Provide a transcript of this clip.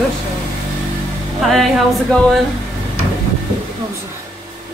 Hi, how's it going? Dobrze.